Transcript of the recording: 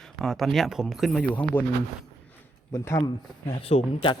ตอนนี้ผมขึ้นมาอยู่ข้างบน บนถ้ำนะครับสูงจาก